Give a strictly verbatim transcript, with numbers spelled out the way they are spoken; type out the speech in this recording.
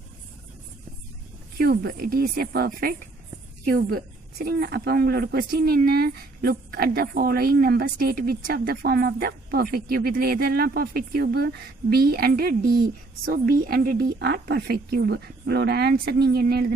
cube. It is a perfect cube. சரிங்களா? அப்போ உங்களோட question என்ன? Look at the following number, state which of the form of the perfect cube. இதில் எதெல்லாம் perfect cube? B and D. So B and D are perfect cube. உங்களோட answer நீங்கள் என்ன எழுதணும்?